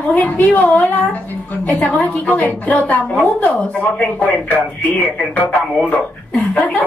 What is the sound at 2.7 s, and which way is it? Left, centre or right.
A woman's voice, left.